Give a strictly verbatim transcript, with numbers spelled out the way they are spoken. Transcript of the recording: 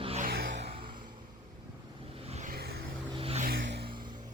(no speech)